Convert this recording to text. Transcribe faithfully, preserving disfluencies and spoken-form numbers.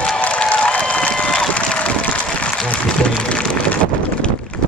That's the point.